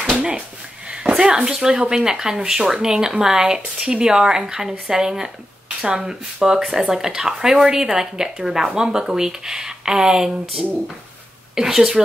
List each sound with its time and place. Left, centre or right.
0.8 s speech: right